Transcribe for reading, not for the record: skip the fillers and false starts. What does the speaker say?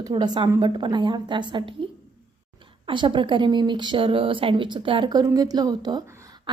थोडासा आंबटपणा यावा त्यासाठी. अशा प्रकारे मी मिक्सचर सँडविचचं तयार करून घेतलं होतं.